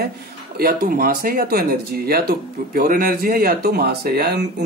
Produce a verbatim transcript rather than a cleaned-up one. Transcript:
या तो मास है या तो एनर्जी है, या तो प्योर एनर्जी है या तो मास है, या।